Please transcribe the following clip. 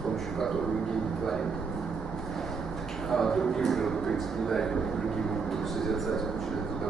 Помощью которого гений творит, а другим природный принцип не дает, другим органам созерцать и получать.